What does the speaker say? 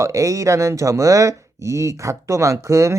A라는 점을 이 각도만큼